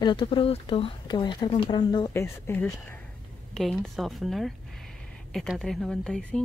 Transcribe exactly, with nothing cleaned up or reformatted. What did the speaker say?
El otro producto que voy a estar comprando es el Gain Softener. Está a tres noventa y cinco.